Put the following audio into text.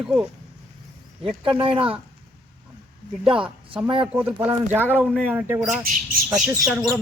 మీకు ఎక్కడనైనా బిడ్డ సమ్మయ్య కోతులు పలానా జాగాలో ఉన్నాయి అంటే కూడా పట్టిస్తాను కూడా.